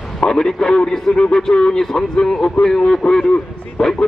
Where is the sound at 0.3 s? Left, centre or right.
Left.